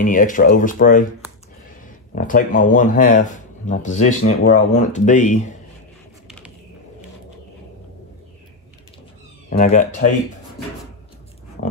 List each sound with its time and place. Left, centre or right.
0.0 s speech: left
6.2 s a sound: centre
9.5 s speech: left